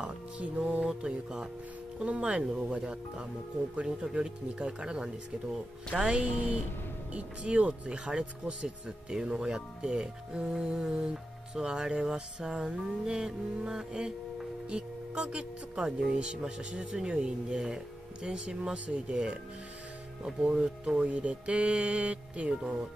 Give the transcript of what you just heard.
昨日というか、この前の動画であった、もうコンクリに飛び降りて2階からなんですけど、第一腰椎破裂骨折っていうのをやって、あれは3年前、1ヶ月間入院しました。手術入院で、全身麻酔で、ボルトを入れてっていうのを。